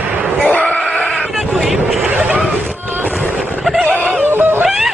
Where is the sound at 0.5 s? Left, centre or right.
Left.